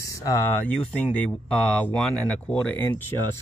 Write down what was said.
Using the 1 1/4 inch.